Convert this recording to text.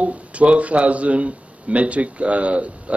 12,000 metric.